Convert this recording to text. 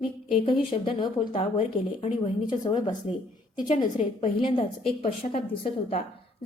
मी एकही शब्द न बोलता वर गेले आणि वहिनीच्या जवळ बसले. तिच्या नजरेत पहिल्यांदाच एक पश्चाताप दिसत होता.